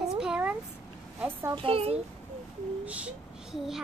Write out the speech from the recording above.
His parents is so busy. He.